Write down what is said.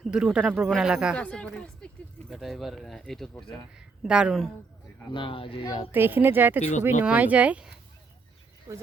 দুর্ঘটনাপ্রবণ এলাকা। বেটা এবার এইটা পড়ছে। দারুণ। না যে তো এখানে যায় তো ছবি নেওয়াই যায়।